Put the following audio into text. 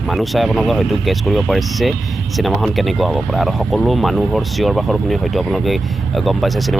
মানুহ চাই আপোনালোকে হয়তো গেছ কৰিব পাৰিছে চিনেমাখন কেনেকুৱা হ'ব পাৰে, আৰু সকলো মানুহৰ চিঞৰ বাখৰ শুনি হয়তো আপোনালোকে গম পাইছে চিনেমা।